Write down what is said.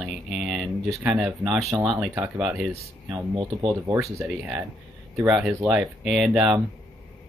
And just kind of nonchalantly talk about his multiple divorces that he had throughout his life. And